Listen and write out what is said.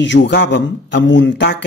Jugàvem a muntar.